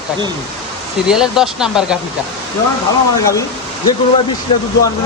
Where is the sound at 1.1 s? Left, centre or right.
Centre.